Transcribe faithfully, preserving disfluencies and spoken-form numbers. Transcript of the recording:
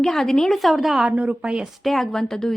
ಹದಿನೇಳು ಸಾವಿರದ ಆರುನೂರು ರೂಪಾಯಿ ಅಷ್ಟೇ ಆಗುವಂಥದ್ದು.